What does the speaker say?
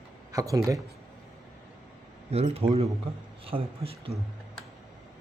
하콘데? 열을 더 올려볼까? 480도로.